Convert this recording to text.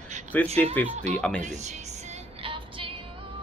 50-50, amazing.